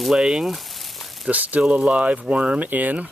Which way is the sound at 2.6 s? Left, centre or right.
Right.